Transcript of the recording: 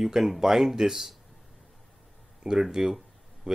You can bind this grid view.